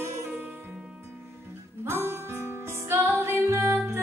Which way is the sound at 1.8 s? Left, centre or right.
Right.